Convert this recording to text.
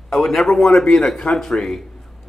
I would never want to be in a country.